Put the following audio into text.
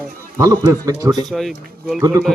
ভালো প্লেসমেন্ট ছোটে। অবশ্যই গোল করলো।